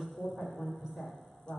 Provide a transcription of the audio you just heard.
4.1%, while